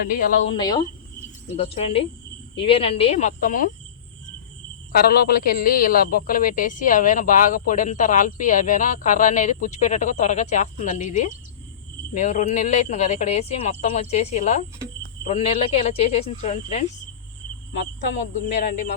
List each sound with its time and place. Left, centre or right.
0.4 s speech: centre
4.9 s speech: left
17.7 s speech: left
18.6 s speech: left